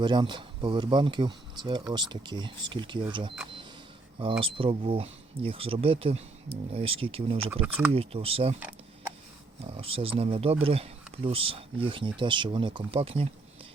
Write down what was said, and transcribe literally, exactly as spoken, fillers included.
Варіант павербанків — це ось такий. Скільки я вже спробував їх зробити, і скільки вони вже працюють, то все, все з ними добре. Плюс їхній те, що вони компактні.